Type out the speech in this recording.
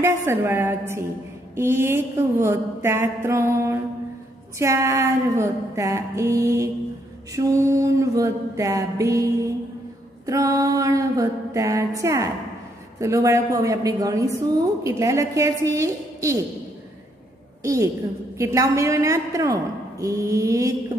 આડા સરવાળા છે. 1 વત્તા 3, 4 વત્તા 1, 0 વત્તા 2, 3 વત્તા 4. ચલો બાળકો, હવે આપણે ગણીશું કેટલા લખ્યા છે. 1 1, કેટલા ઉમેરવાના? 3. 1.